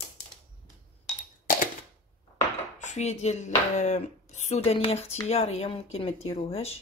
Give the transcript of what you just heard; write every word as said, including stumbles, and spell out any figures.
شوية ديال السودانية اختيارية، ممكن ما ديروهاش.